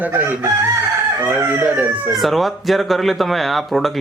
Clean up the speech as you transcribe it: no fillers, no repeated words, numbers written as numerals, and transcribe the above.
કઈ નહીં, હવે વિના ટેન્શન. શરૂઆત જ્યારે કરેલી તમે આ પ્રોડક્ટ.